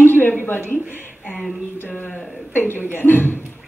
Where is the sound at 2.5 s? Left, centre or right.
Left.